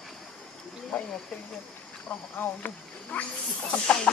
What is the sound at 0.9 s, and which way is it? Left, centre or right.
Speech, left.